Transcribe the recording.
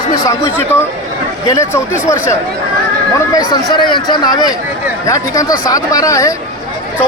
मी सांगू इच्छितो, गेले 34 वर्ष मनोजभाई संसारे यांच्या नावे या ठिकाणचा 7/12 आहे.